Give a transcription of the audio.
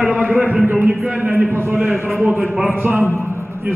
Правила грэпплинга уникальны, они позволяют работать борцам и